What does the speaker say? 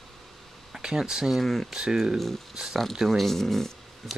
I can't seem to stop doing.